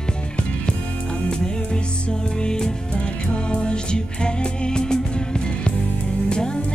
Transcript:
I'm very sorry if I caused you pain. And I